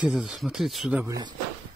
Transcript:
Смотрите сюда, блядь.